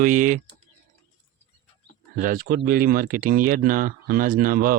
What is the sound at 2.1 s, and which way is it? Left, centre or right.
Speech, right.